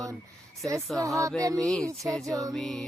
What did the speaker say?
শেষ হবে মিছে জমি।